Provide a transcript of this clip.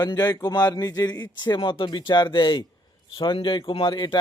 সঞ্জয় কুমার নিজের ইচ্ছে মতো বিচার দেয়। সঞ্জয় কুমার এটা।